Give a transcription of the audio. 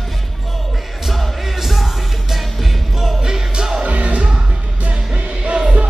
Hands up, hands up. Hands up, hands up.